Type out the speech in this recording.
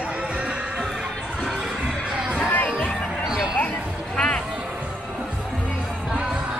ค่ะ